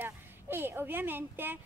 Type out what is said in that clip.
E ovviamente.